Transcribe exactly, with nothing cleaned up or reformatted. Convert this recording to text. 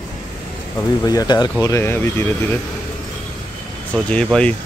अभी भैया टायर खोल रहे हैं अभी धीरे धीरे। सो जय भाई।